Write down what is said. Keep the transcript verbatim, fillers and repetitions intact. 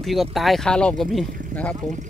ทีก็ตายคารอบก็มีนะครับผม